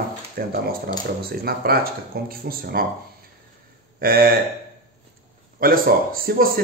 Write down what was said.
Tentar mostrar para vocês na prática como que funciona, ó. Olha só, se você